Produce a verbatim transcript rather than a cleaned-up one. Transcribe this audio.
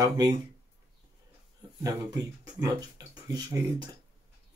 Help me. That would be much appreciated.